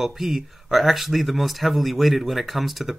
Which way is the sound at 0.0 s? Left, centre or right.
Centre.